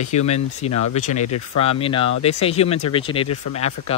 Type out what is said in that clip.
Humans, you know, originated from, you know, they say humans originated from Africa.